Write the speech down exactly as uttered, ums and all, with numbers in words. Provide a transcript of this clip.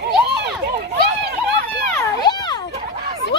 Yeah! Yeah! Yeah! Yeah!